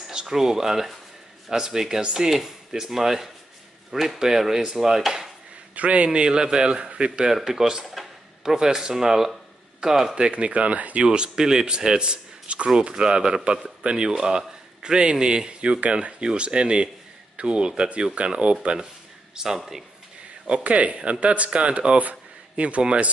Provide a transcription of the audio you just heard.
Screw, and as we can see, this my repair is like trainee level repair, because professional car technician use Phillips heads screwdriver, but when you are trainee you can use any tool that you can open something. Okay, and that's kind of information.